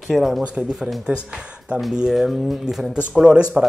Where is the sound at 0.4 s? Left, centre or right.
Centre.